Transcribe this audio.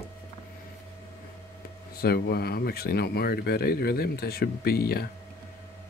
So I'm actually not worried about either of them. They should be.